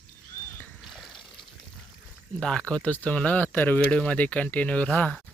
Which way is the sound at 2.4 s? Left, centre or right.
Centre.